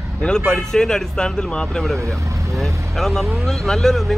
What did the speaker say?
നിങ്ങൾ പഠിച്ചതിന്റെ അടിസ്ഥാനത്തിൽ മാത്രം ഇവിടെ വരിക. കാരണം നല്ലൊരു.